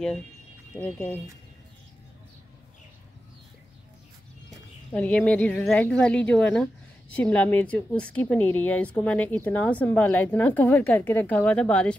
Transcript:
और ये मेरी रेड वाली जो है ना शिमला मिर्च, उसकी पनीरी है। इसको मैंने इतना संभाला, इतना कवर करके रखा हुआ था, बारिश।